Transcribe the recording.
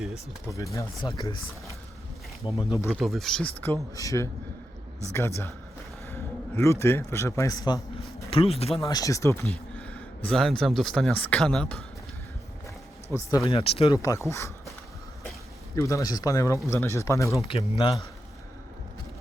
Jest odpowiednia zakres, moment obrotowy, wszystko się zgadza. Luty, proszę Państwa, plus 12 stopni. Zachęcam do wstania z kanap, odstawienia czteropaków i udania się z panem Romkiem na